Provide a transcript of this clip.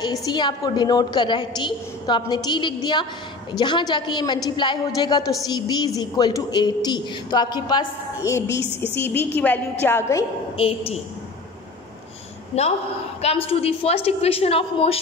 AC आपको denote कर रहा है टी, तो आपने टी लिख दिया। यहाँ जाके ये मल्टीप्लाई हो जाएगा तो CB is equal to AT। तो आपके पास CB की वैल्यू क्या आ गई, AT। Now comes to the first equation of motion.